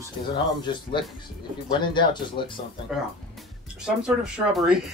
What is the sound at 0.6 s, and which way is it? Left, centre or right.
Speech, centre.